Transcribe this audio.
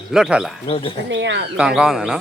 လွတ်ထွက်လာ လွတ်တယ်။ ဘယ်နှစ်ယောက် ကံကောင်းတယ်နော်။